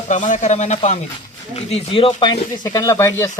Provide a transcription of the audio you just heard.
ప్రమాదకరమైన పాము ఇది. ఇది 0.3 సెకండ్ల బయట చేస్తుంది.